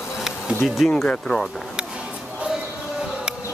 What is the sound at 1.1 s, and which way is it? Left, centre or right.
Speech, centre.